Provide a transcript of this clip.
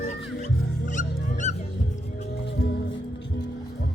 (no speech)